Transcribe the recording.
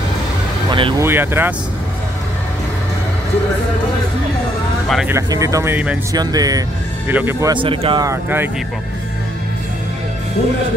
Con el buggy atrás, para que la gente tome dimensión de lo que puede hacer cada equipo.